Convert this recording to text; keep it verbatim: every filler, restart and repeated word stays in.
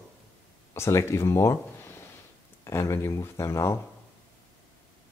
Select even more, and when you move them now,